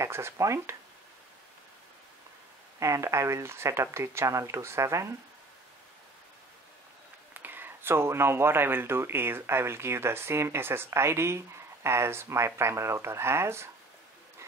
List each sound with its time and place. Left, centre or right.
0.0 s speech: right
2.8 s speech: right
7.3 s speech: right